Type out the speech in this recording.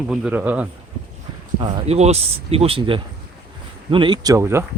분들은 이곳이 이제 눈에 익죠, 그죠?